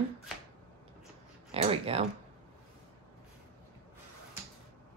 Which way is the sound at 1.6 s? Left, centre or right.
Centre.